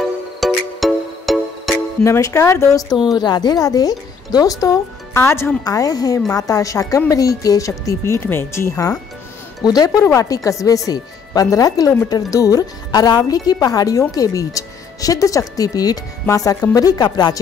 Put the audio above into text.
नमस्कार दोस्तों, राधे राधे। दोस्तों, आज हम आए हैं माता शाकंभरी के शक्तिपीठ में। जी हाँ, उदयपुर वाटी कस्बे से 15 किलोमीटर दूर अरावली की पहाड़ियों के बीच सिद्ध शक्तिपीठ मां शाकंभरी का प्राचीन।